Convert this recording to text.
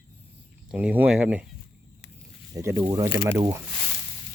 ตรงนี้ห้วยครับนี่ เดี๋ยวจะดูเราจะมาดู